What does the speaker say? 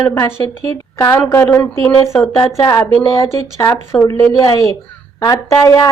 भाषेतही काम करून तिने स्वतःच्या अभिनयाची छाप सोडलेली आहे. आता या.